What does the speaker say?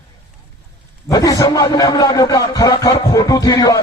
બધી સમાજને એમ લાગ્યું કે આ ખરેખર ખોટું થઈ રહ્યું.